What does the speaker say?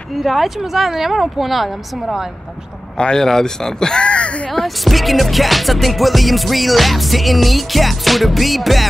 I radit ćemo zajedno, ne moramo ponavljam, samo radimo, tako što. Ajde, radi sad. Speaking of cats, I think Williams relapsed, hitting kneecaps with a B-bat.